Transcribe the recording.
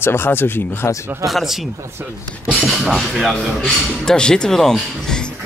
We gaan het zo zien. We gaan het zien. Nou, daar zitten we dan.